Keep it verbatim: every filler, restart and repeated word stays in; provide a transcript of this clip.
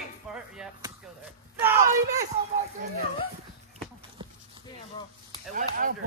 Fart, yep, just go there. No, he missed! Oh my goodness! Damn, bro. It went under.